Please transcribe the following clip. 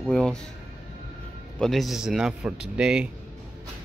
Wheels. But this is enough for today.